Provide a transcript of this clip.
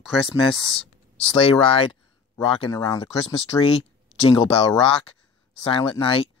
Christmas, Sleigh Ride, Rockin' Around the Christmas Tree, Jingle Bell Rock, Silent Night,